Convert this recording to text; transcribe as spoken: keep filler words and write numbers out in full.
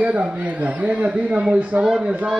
Jedan mijenja, mijenja Dinamo i Slavonija.